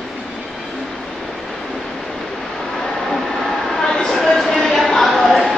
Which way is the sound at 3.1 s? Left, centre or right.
Centre.